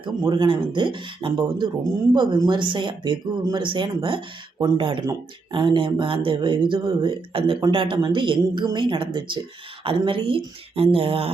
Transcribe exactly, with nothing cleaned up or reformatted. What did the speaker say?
முருகனை வந்து நம்ம வந்து ரொம்ப விமரிசையாக, வெகு விமரிசையாக நம்ம கொண்டாடணும். அந்த இது அந்த கொண்டாட்டம் வந்து எங்குமே நடந்துச்சு. அது மாதிரி அந்த.